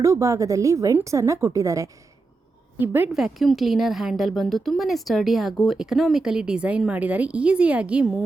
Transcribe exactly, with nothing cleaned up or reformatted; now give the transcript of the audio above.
ಎರಡು ಭಾಗದಲ್ಲಿ ವೆಂಟ್ಸ್ ಅನ್ನ ಕೊಟ್ಟಿದ್ದಾರೆ. ಈ bed vacuum cleaner handle ಬಂದು ತುಂಬಾನೇ ಸ್ಟರ್ಡಿ ಹಾಗೂ ಎಕನಾಮಿಕಲಿ ಡಿಸೈನ್ ಮಾಡಿದ್ದಾರೆ. ಈಸಿಯಾಗಿ ಮೂವ್.